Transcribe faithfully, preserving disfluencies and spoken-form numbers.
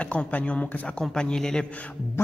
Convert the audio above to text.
Accompagnement، كت accompagner l'élève.